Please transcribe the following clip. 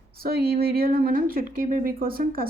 So ఈ వీడియోలో మనం చుట్కీ బేబీ కోసం.